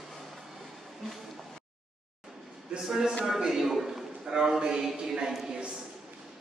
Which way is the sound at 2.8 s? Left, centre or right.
Centre.